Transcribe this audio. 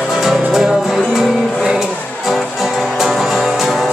Will leave me.